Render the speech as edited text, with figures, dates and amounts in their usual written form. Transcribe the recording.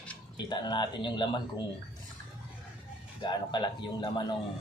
Kita na natin yung laman kung gaano kalaki yung laman ng.